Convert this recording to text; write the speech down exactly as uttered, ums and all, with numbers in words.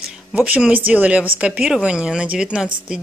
В общем, мы сделали овоскопирование на девятнадцатый.